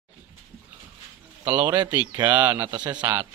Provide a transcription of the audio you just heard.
Telurnya 3, netesnya 1.